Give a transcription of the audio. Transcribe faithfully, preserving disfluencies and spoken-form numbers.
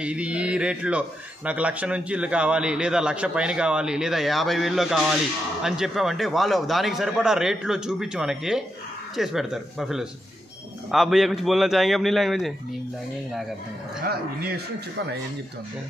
ఇది ఈ రేట్లో నాకు లక్ష నుంచి ఇల్లు కావాలి, లేదా లక్ష పైన కావాలి, లేదా యాభై వేల్లో కావాలి అని చెప్పామంటే వాళ్ళు దానికి సరిపడా రేట్లో చూపించి మనకి చేసి పెడతారు బఫెలోస్. आप भैया कुछ बोलना चाहेंगे अपनी लैंग्वेज में? మీ లాంగ్వేజ్ నాకు అర్థం కాదు. ఇన్ని విషయం చెప్పాను, ఏం చెప్తాను.